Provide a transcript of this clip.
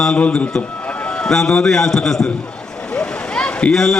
4 రోజులు తిరుగుతాం, దాని తర్వాత యాస్టకు వస్తుంది. ఇవాళ.